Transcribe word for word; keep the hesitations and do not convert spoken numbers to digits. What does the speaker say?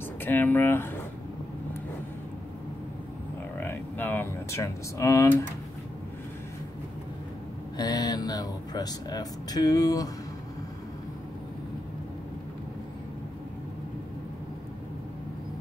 The camera. All right, now I'm gonna turn this on, and I will press F two.